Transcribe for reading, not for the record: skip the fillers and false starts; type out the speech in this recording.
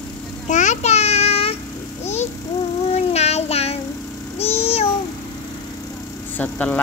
Dadah, iku nalang biu. Setelah.